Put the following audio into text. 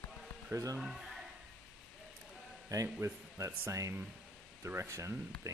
Prism, okay, with that same direction being